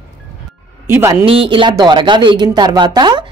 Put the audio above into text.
ఇవన్నీ ఇలా దోరగా వేగిన తర్వాత